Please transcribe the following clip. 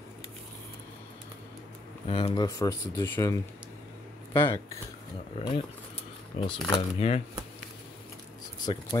And the first edition pack. Alright. What else we got in here? This looks like a plane.